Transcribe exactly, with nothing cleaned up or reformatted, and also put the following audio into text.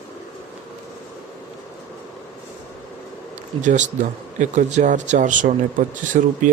જસદણ એક હજાર ચારસો ને પચીસ રૂપિયા.